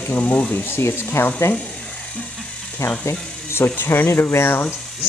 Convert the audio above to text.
A movie. See, it's counting, counting. So turn it around.